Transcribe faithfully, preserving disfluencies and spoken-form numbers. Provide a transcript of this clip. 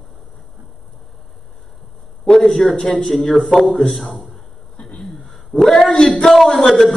What is your attention, your focus on? Where are you going with the